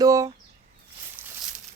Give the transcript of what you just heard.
દો.